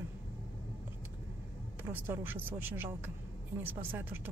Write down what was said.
Просто рушится, очень жалко. И не спасает то, что